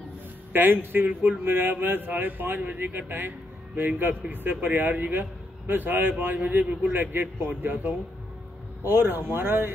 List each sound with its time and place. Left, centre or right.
0.5 s a man's voice: right
1.0 s a man's voice: right
1.4 s a man's voice: right
6.9 s a man's voice: right